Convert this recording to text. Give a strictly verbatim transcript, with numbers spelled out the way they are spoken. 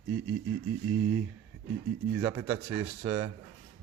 I, i, i, i, i, i, i, i zapytać się jeszcze.